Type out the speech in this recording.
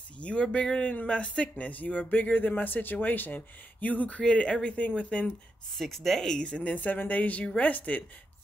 You are bigger than my sickness. You are bigger than my situation. You who created everything within 6 days and then 7 days you rested.